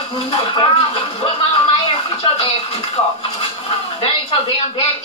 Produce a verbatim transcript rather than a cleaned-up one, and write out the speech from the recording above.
What mama my ass? Get your ass in the car. That ain't your damn daddy.